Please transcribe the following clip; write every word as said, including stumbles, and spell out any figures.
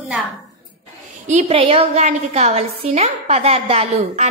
ఈ ప్రయోగానికి కావలసిన పదార్థాలు.